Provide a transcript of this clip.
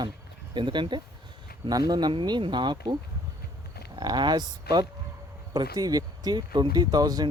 ఎందుకంటే నన్ను నమ్మి నాకు యాజ్ పర్ ప్రతి వ్యక్తి 20,000.